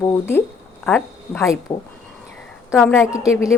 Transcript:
বৌদি আর ভাইপো। তো আমরা একই টেবিলে।